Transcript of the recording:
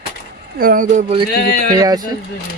এরকম করে বলে কিছু খেয়ে আসি।